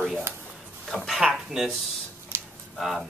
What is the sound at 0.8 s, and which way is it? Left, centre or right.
Speech, centre.